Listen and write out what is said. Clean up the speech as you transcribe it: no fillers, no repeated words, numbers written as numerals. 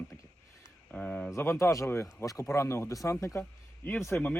Завантажили важкопораненого десантника, і в цей момент.